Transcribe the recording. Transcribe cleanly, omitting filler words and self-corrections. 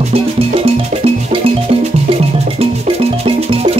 (no speech)